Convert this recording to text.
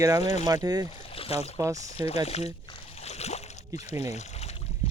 গ্রামের মাঠে চাষবাসের কাছে কিছুই নেই।